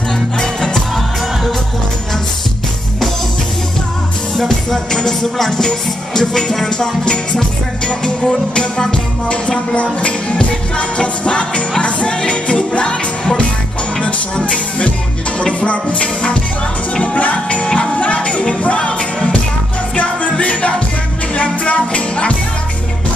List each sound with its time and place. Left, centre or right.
4.4 s music: centre
5.0 s music: left
9.3 s music: left
14.0 s music: left
20.0 s music: left
20.3 s music: left